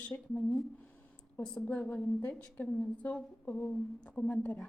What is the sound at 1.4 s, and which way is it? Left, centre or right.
Speech, left.